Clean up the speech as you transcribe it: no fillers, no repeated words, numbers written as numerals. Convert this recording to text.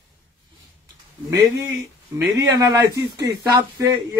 मेरी एनालिसिस के हिसाब से ये।